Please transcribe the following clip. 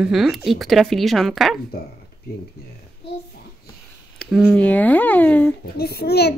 I która filiżanka? Tak, pięknie. Nie. Już nie.